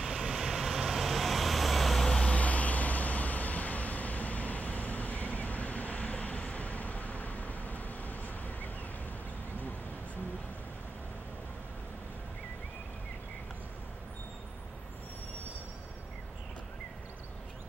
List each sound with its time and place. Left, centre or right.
0.0 s vehicle: centre
2.2 s vehicle: left